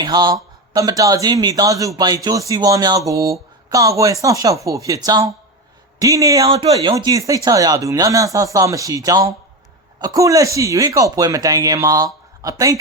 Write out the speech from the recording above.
ဟာသမ္မတကြီးမိသားစုပိုင်အကျိုးစီးပွားများကိုကာကွယ်စောင့်ရှောက်ဖို့ဖြစ်ကြောင်းဒီနေရာအတွက်ယုံကြည်စိတ်ချရသူများများစားစားမရှိကြောင်းအခုလက်ရှိရွေးကောက်ပွဲမတိုင်ခင်မှာအသိ